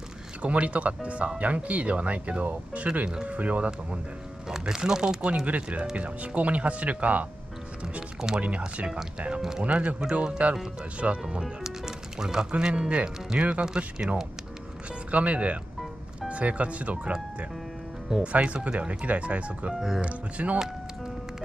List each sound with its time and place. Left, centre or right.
0.4 s speech: right
4.5 s speech: centre
5.2 s speech: right
8.4 s speech: right
11.4 s speech: centre; by 13.8 s right
13.9 s speech: centre
15.0 s speech: right